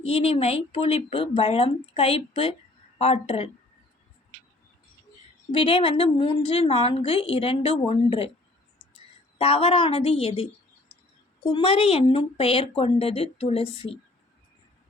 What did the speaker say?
இனிமை, புளிப்பு, வளம், கைப்பு, ஆற்றல். விடை 3, 4, 2, 1. தவறானது எது? குமரி என்னும் பெயர் கொண்டது துளசி.